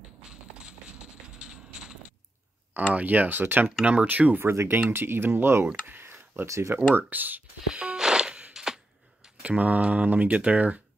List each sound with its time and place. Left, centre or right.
0.3 s a sound: right
2.9 s speech: right
3.8 s mantra: right
4.4 s speech: right
4.7 s speech: right
5.9 s a sound: right
7.1 s speech: right
7.7 s music: right
9.4 s mantra: right
10.0 s speech: right
10.3 s mantra: right